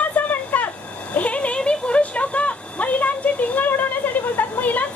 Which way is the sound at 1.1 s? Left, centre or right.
Left.